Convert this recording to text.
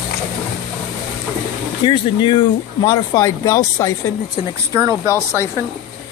Here's the new modified bell siphon. It's an external bell siphon.